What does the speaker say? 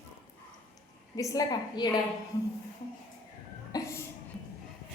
दिसलं का येडा?